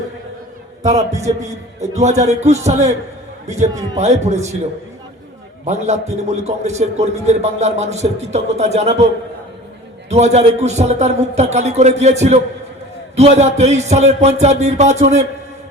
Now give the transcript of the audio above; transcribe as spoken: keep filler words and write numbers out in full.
তারা বিজেপি দু হাজার একুশ সালে বিজেপির পায়ে পড়েছিল। বাংলার তৃণমূল কংগ্রেসের কর্মীদের, বাংলার মানুষের কৃতজ্ঞতা জানাবো। দু হাজার একুশ সালে তার মুখটা কালি করে দিয়েছিল। দু হাজার তেইশ সালের পঞ্চায়েত নির্বাচনে।